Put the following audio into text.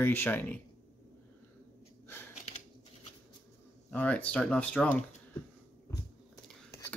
Shiny. All right, starting off strong. Let's